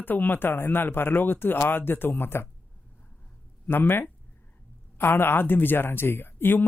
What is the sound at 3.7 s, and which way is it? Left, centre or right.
Speech, left.